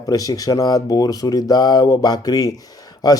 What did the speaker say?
प्रशिक्षणात बोरसुरी डाळ व भाकरी.